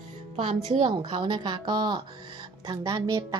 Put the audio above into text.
ความเชื่อของเขานะคะก็ ทางด้านเมตตา